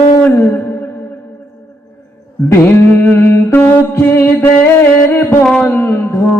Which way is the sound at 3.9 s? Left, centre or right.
Left.